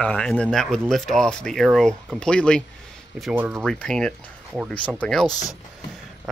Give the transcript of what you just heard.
And then that would lift off the aero completely if you wanted to repaint it or do something else.